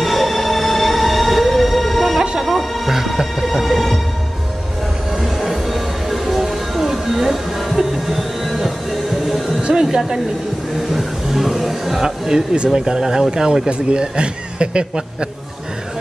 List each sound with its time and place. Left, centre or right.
0.0 s music: centre
5.2 s music: centre
9.6 s a sound: right
10.9 s speech: centre
13.7 s speech: right